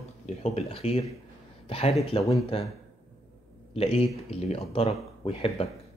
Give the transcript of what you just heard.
للحب الأخير في حالة لو أنت لقيت اللي بيقدرك ويحبك.